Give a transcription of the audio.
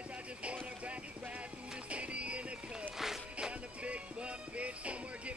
I just wanna ride through the city in a Cutlass. Find a big butt bitch somewhere, get.